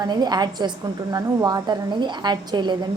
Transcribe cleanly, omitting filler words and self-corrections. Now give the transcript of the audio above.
అనేది యాడ్ చేసుకుంటున్నాను. వాటర్ అనేది యాడ్ చేయలేదండి.